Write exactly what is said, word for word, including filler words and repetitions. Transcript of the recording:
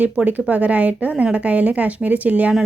ഈ പൊടിക്ക് പകരമായിട്ട് നിങ്ങളുടെ കയ്യിൽ കാശ്മീരി ചില്ലിയാണ്.